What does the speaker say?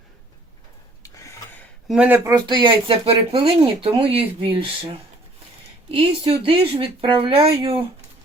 У мене просто яйця перепелині, тому їх більше. І сюди ж відправляю.